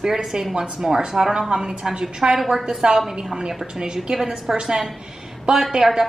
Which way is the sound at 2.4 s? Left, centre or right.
Centre.